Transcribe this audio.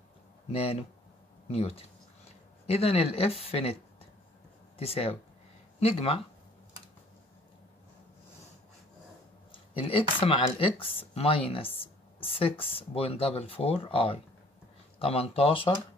نانو نيوتن. إذا ال F net تساوي، نجمع ال X مع ال X، minus 6.44 I 18.